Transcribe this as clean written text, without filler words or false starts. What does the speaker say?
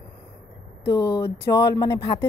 তো জল মানে ভাতের।